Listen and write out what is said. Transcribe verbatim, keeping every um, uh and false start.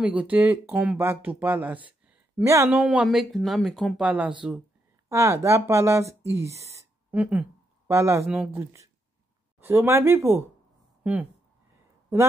Go take come back to palace. Me, I no wan make Queen Naomi come palace o. Ah, that palace is mm-mm, palace no good. So my people, hmm una.